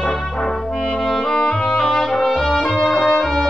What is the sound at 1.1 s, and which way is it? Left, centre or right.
Music, centre.